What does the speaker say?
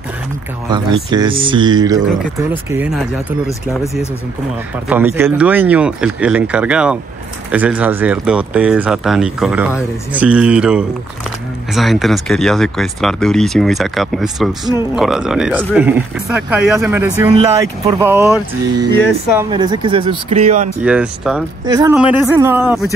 Satánica o algo Para mí que sí, bro. Yo creo que todos los que viven allá, todos los recicladores y eso, son como aparte. Para mí que el dueño, el encargado, es el sacerdote satánico, bro. Padre, ¿cierto? Sí, bro. Esa gente nos quería secuestrar durísimo y sacar nuestros corazones. Esta caída se merece un like, por favor. Sí. Y esa merece que se suscriban. ¿Y esta? Esa no merece nada.